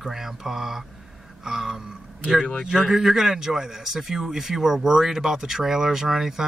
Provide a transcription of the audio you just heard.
Grandpa. You're gonna enjoy this. If you were worried about the trailers or anything.